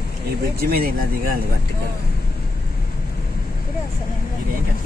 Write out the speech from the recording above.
ఈ బ్రిడ్జ్ మీద ఇలా దిగాలి వర్టికల్. ఇదేంటి?